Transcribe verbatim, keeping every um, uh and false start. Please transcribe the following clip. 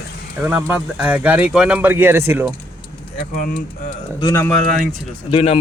এখন আপনার আহ, গাড়ি কয় নাম্বার গিয়ারে ছিল? এখন আহ, দুই নাম্বার রানিং ছিল স্যার। দুই নাম্বার।